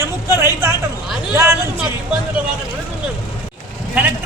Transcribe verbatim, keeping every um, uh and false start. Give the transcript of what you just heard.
ముక్క రైతు అంటారు. యా నుంచి కలెక్టర్.